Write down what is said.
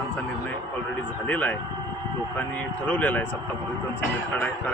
निर्णय ऑलरेडी झालेला आहे. लोकांनी ठरवलेला आहे सत्ता परिवर्तन संघटित.